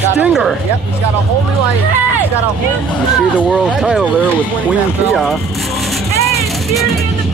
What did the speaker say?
Stinger. Yep, he's got a whole new item. He's got a whole You see the world title there with Queen Kia. Hey, Beauty and the